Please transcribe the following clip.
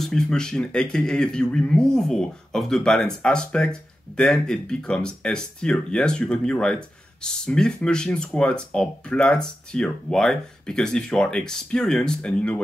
Smith machine, aka the removal of the balance aspect, then it becomes S tier. Yes, you heard me right. Smith machine squats are plat tier. Why? Because if you are experienced and you know what